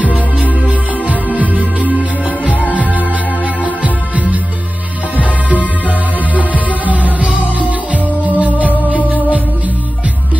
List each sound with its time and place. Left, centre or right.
0.7 s music: right
5.6 s music: left
6.8 s music: right